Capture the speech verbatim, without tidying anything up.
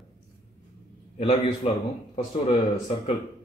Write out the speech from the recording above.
எல்லாருக்கும் யூஸ்ஃபுல்லாக இருக்கும். ஃபஸ்ட்டு ஒரு சர்க்கிள்.